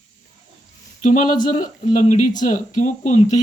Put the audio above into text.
तुम्हाला जर लंगडीचं किंवा कोणतंही